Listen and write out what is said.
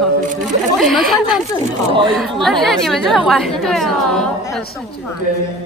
你们穿这样正好。而且你们就在玩，对啊，很视觉。